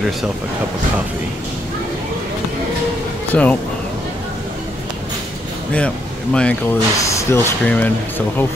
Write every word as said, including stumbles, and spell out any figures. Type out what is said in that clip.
Herself a cup of coffee. So, yeah, my ankle is still screaming, so hopefully.